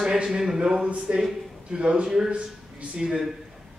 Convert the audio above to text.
Expansion in the middle of the state through those years. You see that.